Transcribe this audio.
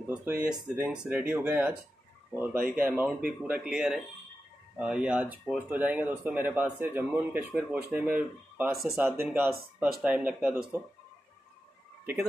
दोस्तों ये rings ready हो गए हैं आज, और भाई का अमाउंट भी पूरा क्लियर है। ये आज पोस्ट हो जाएंगे दोस्तों मेरे पास से। जम्मू एंड कश्मीर पहुंचने में 5 से 7 दिन का आसपास टाइम लगता है दोस्तों, ठीक है।